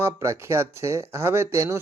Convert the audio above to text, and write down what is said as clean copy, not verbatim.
પ્રખ્યાત છે. હવે તેનું.